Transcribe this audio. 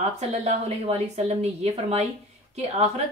आप सल्लल्लाहु अलैहि वसल्लम ने ये फरमाई कि आखिरत।